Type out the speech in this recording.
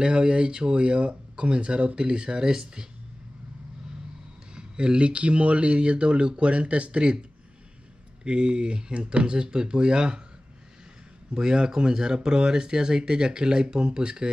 Les había dicho, voy a comenzar a utilizar este, el Liqui Moly 10W40 Street. Y entonces pues voy a comenzar a probar este aceite, ya que el iPhone pues que